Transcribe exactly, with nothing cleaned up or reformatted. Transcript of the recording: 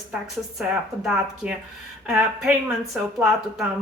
Taxes – це податки, е, payment – це оплату там.